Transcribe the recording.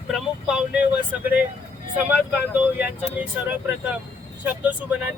प्रमुख पाहुणे व सगळे समाज बांधव यांचे मी सर्वप्रथम शब्दसुमनांनी.